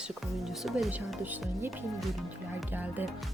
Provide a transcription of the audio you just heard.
Yakışıklı oyuncusu Barış Arduç'tan yepyeni görüntüler geldi.